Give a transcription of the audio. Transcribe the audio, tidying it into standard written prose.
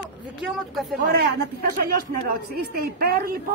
Δικαίωμα του καθενός. Ωραία, να τη θέσω αλλιώς την ερώτηση. Είστε υπέρ λοιπόν;